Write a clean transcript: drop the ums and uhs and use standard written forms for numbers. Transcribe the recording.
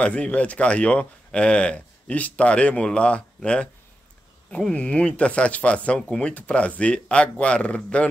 Ivete Carrion, estaremos lá, né? Com muita satisfação, com muito prazer, aguardando.